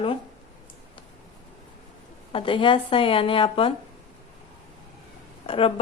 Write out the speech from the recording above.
आता ह्या साह्याने आपण रबर.